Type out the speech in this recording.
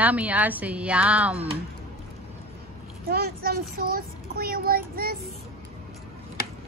Yummy, Arcee, yum. You want some sauce, Kuya, like this?